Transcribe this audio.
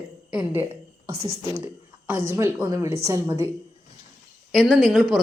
എന്റെ അസിസ്റ്റൻറ്റ് അജ്മൽ ഒന്ന് വിളിച്ചാൽ മതി. എന്ന് നിങ്ങൾ.